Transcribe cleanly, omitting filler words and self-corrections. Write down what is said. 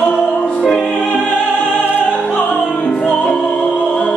Los.